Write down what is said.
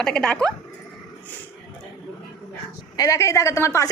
ওটাকে ডাকো। এই দেখো, এই দেখো, তোমার পাশে।